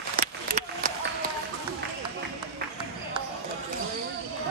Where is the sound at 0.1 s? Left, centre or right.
Right.